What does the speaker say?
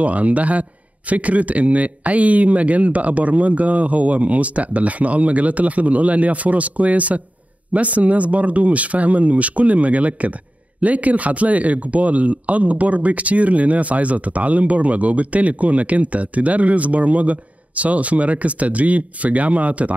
عندها فكرة ان اي مجال بقى برمجة هو مستقبل. إحنا المجالات اللي إحنا بنقولها ليها فرص كويسة، بس الناس برضو مش فاهمة ان مش كل المجالات كده، لكن هتلاقي إقبال أكبر بكتير لناس عايزة تتعلم برمجة، وبالتالي كونك انت تدرس برمجة سواء في مراكز تدريب، في جامعة.